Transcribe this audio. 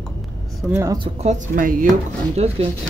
So now to cut my yoke, I'm just going to